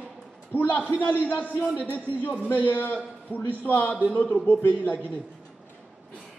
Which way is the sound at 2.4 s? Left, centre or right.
Left.